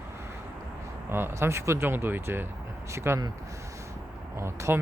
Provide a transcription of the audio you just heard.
30분 정도 이제 시간 텀.